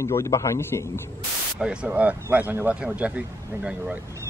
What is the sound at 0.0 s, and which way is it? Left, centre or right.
A man's voice, left.